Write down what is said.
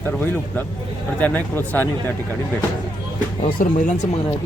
तर होईल उपलब्ध, पण त्यांना एक प्रोत्साहनही त्या ठिकाणी भेटणार. सर, महिलांचं म्हणणं आहे.